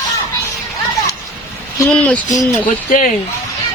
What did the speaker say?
নুন মরিচ, নুন মরিচ। করতে।